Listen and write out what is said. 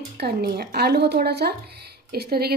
करनी है। आलू को थोड़ा सा इस तरीके।